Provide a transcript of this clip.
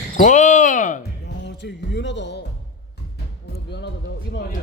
Good! 야, 진짜 유연하다. 어, 미안하다. 내가 일어나.